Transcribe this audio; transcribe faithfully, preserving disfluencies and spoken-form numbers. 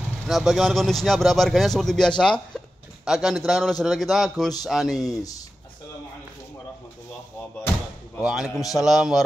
Nah, bagaimana kondisinya, berapa harganya, seperti biasa akan diterangkan oleh saudara kita Gus Anis. Assalamualaikum warahmatullahi wabarakatuh. Waalaikumsalam.